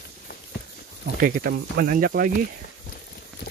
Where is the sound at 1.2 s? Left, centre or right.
Right.